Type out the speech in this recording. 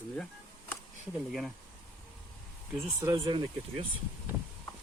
Şu şekilde gene gözü sıra üzerine getiriyoruz.